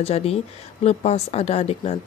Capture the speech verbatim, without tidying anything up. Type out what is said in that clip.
Jadi lepas ada adik nanti.